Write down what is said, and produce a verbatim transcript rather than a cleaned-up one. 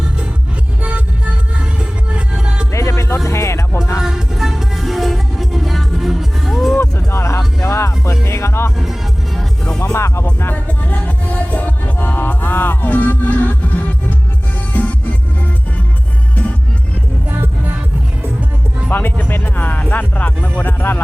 นี่จะเป็นรถแห่นะผมนะ โอ้สุดยอดนะครับ แต่ว่าเปิดเพลงแล้วเนาะ สนุกมากๆครับผมนะ ว้าว ฝั่งนี้จะเป็นอ่าด้านหลังนะคุณนะด้านหลัง